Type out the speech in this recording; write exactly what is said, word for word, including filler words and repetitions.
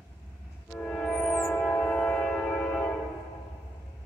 (no speech)